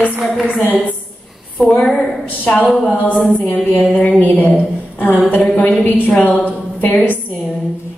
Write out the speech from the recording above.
This represents 4 shallow wells in Zambia that are needed, that are going to be drilled very soon.